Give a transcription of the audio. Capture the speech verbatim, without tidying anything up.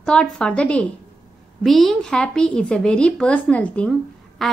Thought for the day. Being happy is a very personal thing.